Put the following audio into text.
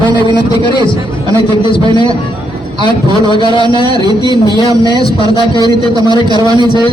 વિનંતી કરીશ અને જગદીશભાઈને આ ઢોલ વગાડવાના રીતિ, નિયમ ને સ્પર્ધા કઈ રીતે તમારે કરવાની છે.